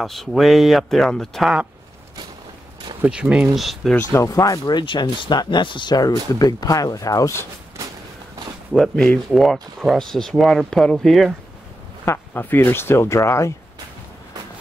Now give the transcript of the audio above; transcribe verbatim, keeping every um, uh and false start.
Way up there on the top, which means there's no flybridge and it's not necessary with the big pilot house. Let me walk across this water puddle here. Ha, my feet are still dry.